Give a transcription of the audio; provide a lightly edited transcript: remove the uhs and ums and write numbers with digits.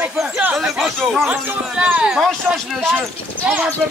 Non, non, non. On change le jeu. On va un peu.